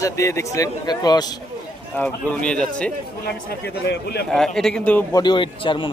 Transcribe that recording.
দিয়ে দেখছিলেন একটা ক্রস গরু নিয়ে যাচ্ছে। এটা কিন্তু বডি ওয়েট 4 মণ।